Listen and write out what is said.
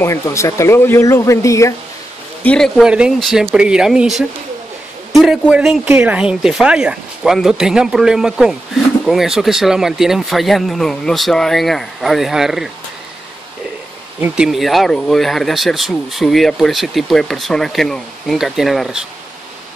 Entonces, hasta luego, Dios los bendiga. Y recuerden siempre ir a misa. Y recuerden que la gente falla. Cuando tengan problemas con eso que se la mantienen fallando, no se vayan a dejar intimidar o dejar de hacer su vida por ese tipo de personas que nunca tienen la razón.